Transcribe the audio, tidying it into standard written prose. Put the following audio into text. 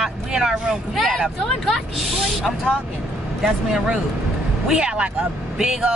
We in our room. We had a, Shh, I'm talking. That's being rude. We had like a big old.